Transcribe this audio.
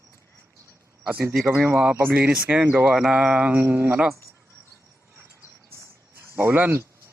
At hindi kami makapaglinis ngayon gawa ng ano, maulan.